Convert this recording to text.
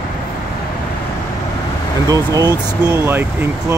And those old school like enclosed.